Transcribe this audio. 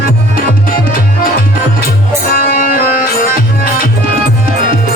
(no speech)